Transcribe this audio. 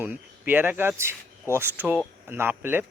পেয়ারা গাছ কষ্ট না পেলে।